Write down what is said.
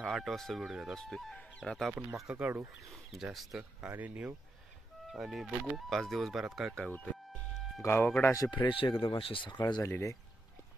8 वाजता व्हिडिओ येत असतोय. तर आता आपण मका काढू जास्त आणि नेऊ आणि बघू आज दिवसभरात काय काय होतंय. गावाकडे असे फ्रेश एकदम अशी सकाळ झालेली आहे.